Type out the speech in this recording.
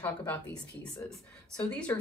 Talk about these pieces. So these are